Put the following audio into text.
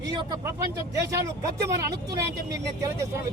ఈ యొక్క ప్రపంచ దేశాలు గజ్జమని అణుకుతున్నాయని చెప్పి మీకు నేను తెలియజేస్తున్నాను.